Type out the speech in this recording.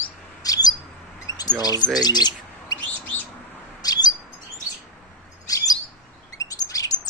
11-1.